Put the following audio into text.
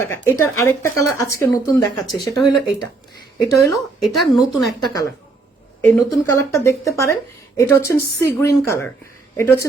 টাকা। এটার আরেকটা কালার আজকে নতুন দেখাচ্ছে, সেটা হলো এটা। এটা হলো, এটা নতুন একটা কালার। এই নতুন কালারটা দেখতে পারেন। এটা হচ্ছে sea green colour, এটা হচ্ছে।